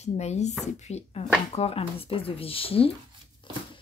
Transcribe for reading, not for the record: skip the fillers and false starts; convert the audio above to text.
De maïs et puis encore un espèce de Vichy.